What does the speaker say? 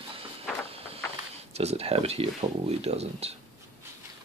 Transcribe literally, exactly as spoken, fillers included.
Does it have it here? Probably doesn't.